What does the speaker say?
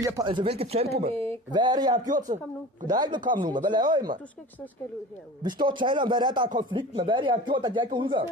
Altså, hvilket tempo, mand? Hvad er det, jeg har gjort så? Kom nu. Der er ikke noget kom nu, mand. Hvad laver I, mand? Du skal ikke sidde og skælde ud herude. Vi står og taler om, hvad det er, der er konflikt, men hvad er det, jeg har gjort, at jeg ikke kan udgøre?